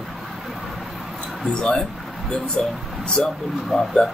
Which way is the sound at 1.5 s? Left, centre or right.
Centre.